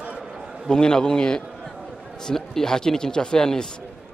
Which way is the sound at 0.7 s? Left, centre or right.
Centre.